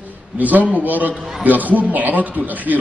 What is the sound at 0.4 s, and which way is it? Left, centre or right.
A man's voice, right.